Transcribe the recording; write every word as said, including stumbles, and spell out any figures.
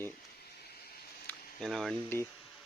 ஏன்னா வண்டி.